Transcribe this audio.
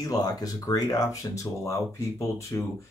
HELOC is a great option to allow people to